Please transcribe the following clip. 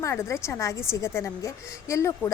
ಮಾಡಿದ್ರೆ ಚೆನ್ನಾಗಿ ಸಿಗುತ್ತೆ ನಮಗೆ, ಎಲ್ಲೂ ಕೂಡ.